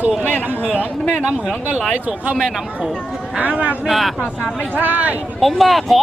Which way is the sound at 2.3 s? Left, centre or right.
Centre.